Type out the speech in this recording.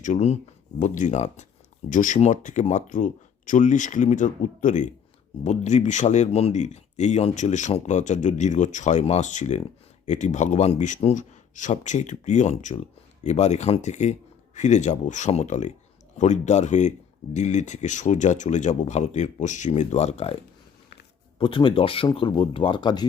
চলুন বদ্রীনাথ। যোশীমঠ থেকে মাত্র 40 কিলোমিটার উত্তরে বদ্রী বিশালের মন্দির। এই অঞ্চলে শঙ্করাচার্য দীর্ঘ 6 মাস ছিলেন। এটি ভগবান বিষ্ণুর সবচেয়ে প্রিয় অঞ্চল। এবার এখান থেকে ফিরে যাব সমতলে। হরিদ্বার হয়ে দিল্লি থেকে সোজা চলে যাব ভারতের পশ্চিমে দ্বারকায়। প্রথমে দর্শন করব দ্বারকাধীশ।